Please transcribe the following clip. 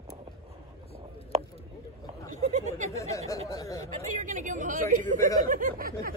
I thought you were gonna give him a hug. Trying to give you a big hug.